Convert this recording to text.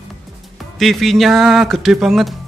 TV-nya gede banget.